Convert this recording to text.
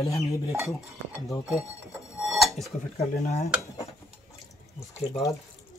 पहले हम ये ब्रेक शू धो के इसको फिट कर लेना है। उसके बाद।